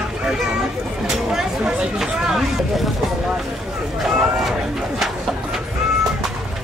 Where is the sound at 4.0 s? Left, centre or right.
Centre.